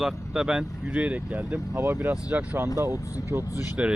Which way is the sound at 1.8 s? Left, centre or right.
Right.